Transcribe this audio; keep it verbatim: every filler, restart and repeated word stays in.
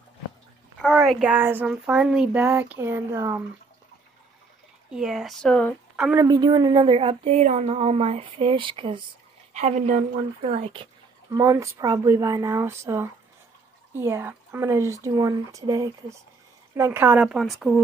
Alright guys, I'm finally back, and um, yeah, so I'm gonna be doing another update on all my fish, because I haven't done one for like months probably by now, so yeah, I'm gonna just do one today because I'm caught up on school.